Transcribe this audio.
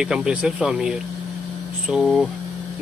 Compressor from here. So.